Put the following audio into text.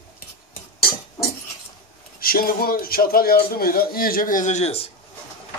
Şimdi bunu çatal yardımıyla iyice bir ezeceğiz.